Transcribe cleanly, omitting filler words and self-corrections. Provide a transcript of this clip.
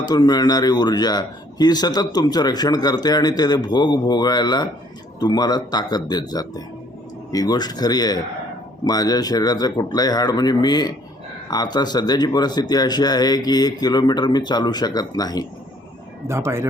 मिळणारी ऊर्जा ही सतत तुमचं रक्षण करते आणि ते भोग भोगायला तुम्हाला ताकद देत जाते. ही गोष्ट खरी आहे. माझ्या शरीराचं कुठलाही हाड, म्हणजे मी आता सध्याची परिस्थिती अशी आहे की 1 किलोमीटर मी चालू शकत नाही. 10 पायऱ्या.